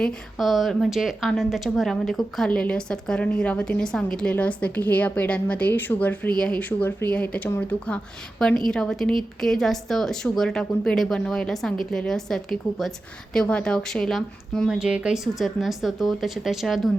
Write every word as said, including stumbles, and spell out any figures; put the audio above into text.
म्हणजे आनंदाच्या भरामध्ये खूप खाल्लेले असतात, कारण इरावतीने सांगितलेलं असतं की हे या पेढ्यांमध्ये शुगर फ्री आहे, शुगर फ्री आहे, त्याच्यामुळे तू खा. पण इरावतीने इतके जास्त शुगर टाकून पेढे बनवायला सांगितलेले असतात की खूपच. तेव्हा आता अक्षयला म्हणजे काही सुचत नसतं, तो त्याच्या त्याच्या धुन.